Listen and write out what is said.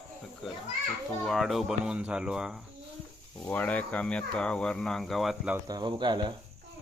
तो वाडो बनवून झालो हा. वाड्याक आम्ही आता वरणा गावात लावता. बाबू, काय आलं?